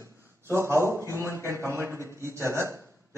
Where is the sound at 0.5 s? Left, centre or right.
Right.